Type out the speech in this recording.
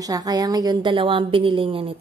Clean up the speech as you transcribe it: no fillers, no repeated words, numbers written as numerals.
Siya. Kaya ngayon, dalawang binili niya nito.